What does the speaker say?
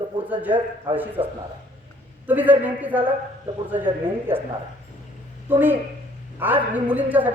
तर पुढचं जग आळशीच असणार आहे. तुम्ही जर मेहनती झाला तर पुढचं जग मेहनती असणार आहे. तुम्ही आज मी मुलींच्यासाठी.